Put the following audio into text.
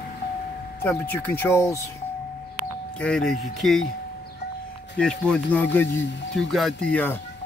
Temperature controls. Okay, there's your key. Dashboard's no good. You do got the